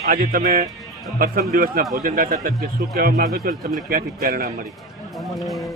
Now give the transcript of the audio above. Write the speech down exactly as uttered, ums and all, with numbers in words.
આજે તમે પ્રથમ દિવસના ભોજનદાતા તરીકે શું કહેવા માંગો છો અને તમને ક્યાંથી પ્રેરણા મળી? અમને.